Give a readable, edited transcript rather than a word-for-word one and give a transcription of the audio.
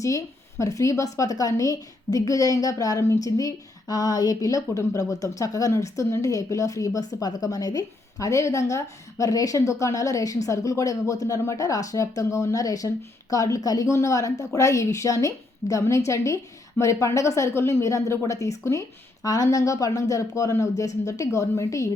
మరి free bus పథకాన్ని దిగ్విజయంగా ప్రారంభించింది ఏపీలో కుటుంబ ప్రభుత్వం. చక్కగా నడుస్తుందండి ఏపీలో ఫ్రీ బస్సు పథకం అనేది. అదేవిధంగా మరి రేషన్ దుకాణాల్లో రేషన్ సరుకులు కూడా ఇవ్వబోతున్నారన్నమాట. రాష్ట్ర వ్యాప్తంగా ఉన్న రేషన్ కార్డులు కలిగి ఉన్న వారంతా కూడా ఈ విషయాన్ని గమనించండి. మరి పండగ సరుకుల్ని మీరందరూ కూడా తీసుకుని ఆనందంగా పండుగ జరుపుకోవాలన్న ఉద్దేశంతో గవర్నమెంట్ ఈ